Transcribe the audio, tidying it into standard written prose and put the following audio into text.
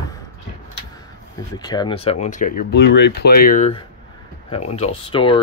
Here's the cabinets. That one's got your Blu-ray player. That one's all storage.